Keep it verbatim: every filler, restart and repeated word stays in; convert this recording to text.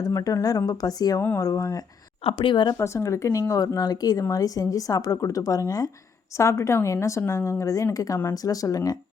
அது மட்டும் இல்லை, ரொம்ப பசியாகவும் வருவாங்க. அப்படி வர பசங்களுக்கு நீங்கள் ஒரு நாளைக்கு இது மாதிரி செஞ்சு சாப்பிட கொடுத்து பாருங்கள். சாப்பிட்டுட்டு அவங்க என்ன சொன்னாங்கங்கிறது எனக்கு கமெண்ட்ஸில் சொல்லுங்கள்.